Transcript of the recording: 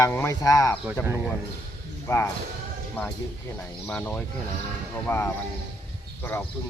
ยังไม่ทราบจำนวน ว่า มาเยอะแค่ไหนมาน้อยแค่ไหนเพราะว่ามัน ก็เราเพิ่ง